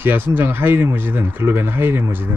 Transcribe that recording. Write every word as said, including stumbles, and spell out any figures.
기아 순정 하이리무진이든 글로밴 하이리무진이든.